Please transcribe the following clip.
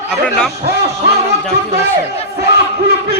আপনার নাম? আমার নাম জাকির হোসেন।